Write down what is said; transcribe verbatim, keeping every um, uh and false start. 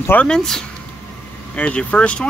Compartments. There's your first one.